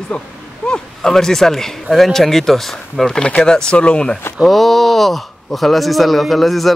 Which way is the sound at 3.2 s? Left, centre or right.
Left.